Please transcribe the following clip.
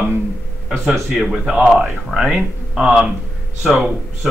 associated with I, right? So